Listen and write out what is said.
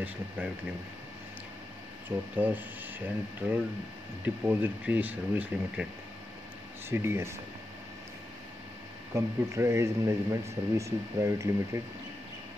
Private Limited. चौथा Central Depository Service Limited CDSL। Computer Age Management Services Private Limited.